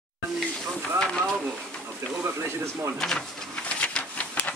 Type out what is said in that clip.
Vom Fra Mauro auf der Oberfläche des Mondes.